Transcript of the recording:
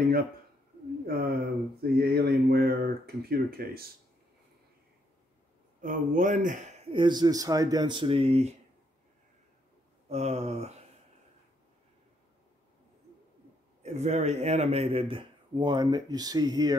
Up the Alienware computer case. One is this high density very animated one that you see here.